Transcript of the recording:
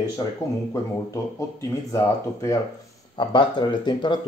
Essere comunque molto ottimizzato per abbattere le temperature.